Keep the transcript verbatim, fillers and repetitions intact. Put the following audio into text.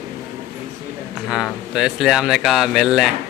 हाँ, तो इसलिए हमने कहा मिल लें।